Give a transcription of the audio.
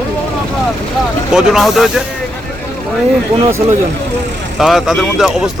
কজন আহত হয়েছে? ওই 15-16 জন। তাদের মধ্যে অবস্থা?